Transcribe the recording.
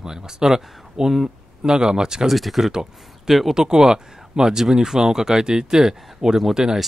もあります。だから女が近づいてくると。で、男は自分に不安を抱えていて、俺モテない。